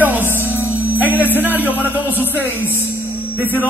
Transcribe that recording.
En el escenario para todos ustedes. Desde